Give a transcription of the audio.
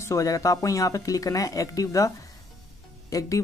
Show हो जाएगा। तो आपको यहाँ पर क्लिक करना है एक्टिव